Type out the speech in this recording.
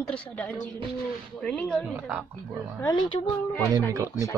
Terus ada anjing. Berani nggak lu? Nggak takut gua mah. Berani coba lu. Oh, ini.